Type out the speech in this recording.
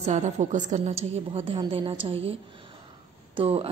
ज़्यादा फोकस करना चाहिए, बहुत ध्यान देना चाहिए। तो।